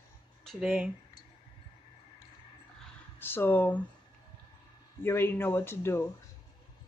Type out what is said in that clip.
Today. So you already know what to do.